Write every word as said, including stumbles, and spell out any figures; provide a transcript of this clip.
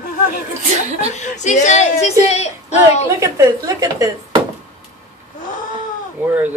She said, she said, Look, look at this, look at this. Where is